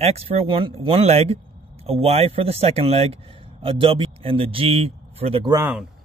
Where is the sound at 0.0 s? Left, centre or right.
Right; by 5.9 s centre.